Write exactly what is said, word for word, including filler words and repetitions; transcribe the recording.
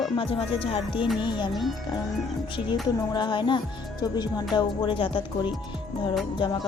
মাঝে মাঝে ঝাড় দিয়ে নিই আমি, কারণ সিঁড়িও তো নোংরা হয় না, চব্বিশ ঘন্টা উপরে যাতায়াত করি, ধরো জামা।